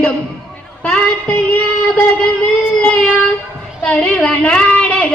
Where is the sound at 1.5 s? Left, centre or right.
Left.